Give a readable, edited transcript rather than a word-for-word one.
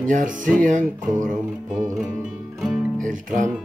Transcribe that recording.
Sognarsi ancora un po' e il tram.